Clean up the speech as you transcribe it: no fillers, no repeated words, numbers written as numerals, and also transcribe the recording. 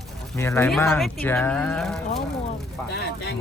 มีอะไรบ้างจ๊ะ อ๋อหมวก